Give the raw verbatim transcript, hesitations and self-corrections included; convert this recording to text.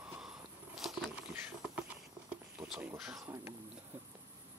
Szép kis pocakos.